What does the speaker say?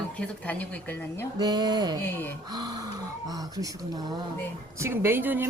계속 다니고 있거든요. 네. 예, 예. 아, 그러시구나. 네. 지금 매니저님.